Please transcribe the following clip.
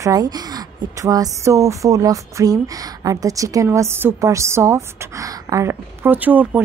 Try. It was so full of cream R the chicken was super soft আর প্রচুর।